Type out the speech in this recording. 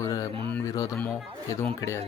முன் விரோதமோ எதுவும் கிடையாது.